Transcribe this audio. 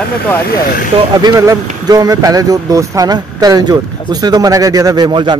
तो आ रही है। तो अभी मतलब जो हमें पहले जो दोस्त था ना तरनजोत, उसने तो मना कर दिया था वे मॉल जाने।